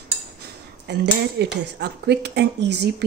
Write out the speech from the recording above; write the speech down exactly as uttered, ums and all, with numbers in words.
And there it is, a quick and easy.